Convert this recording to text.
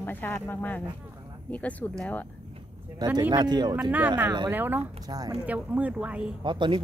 รมชาติมากๆเลย นี่ก็สุดแล้วอะ ตอนนี้มันหน้าหนาวแล้วเนาะ ใช่ มันจะมืดไว เพราะตอนนี้